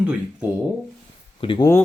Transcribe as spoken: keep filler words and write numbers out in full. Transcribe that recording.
도 있고 그리고.